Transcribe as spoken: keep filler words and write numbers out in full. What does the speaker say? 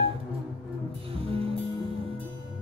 (no speech)